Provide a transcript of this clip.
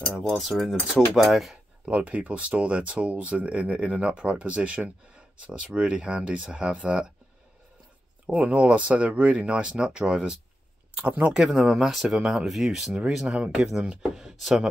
Whilst they're in the tool bag, a lot of people store their tools in an upright position, so that's really handy to have that. All in all, I'd say they're really nice nut drivers. I've not given them a massive amount of use, and the reason I haven't given them so much